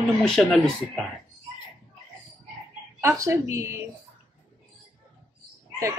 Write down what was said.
Mo siya nalusutan? Actually, teka.